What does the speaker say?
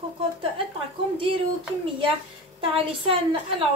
كوكوط تاعكم ديروا كمية تاع لسان.